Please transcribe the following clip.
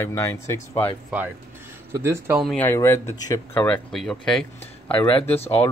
59655. So this tells me I read the chip correctly, okay? I read this all.